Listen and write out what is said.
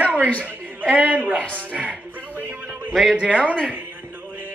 Calories and rest. Lay it down.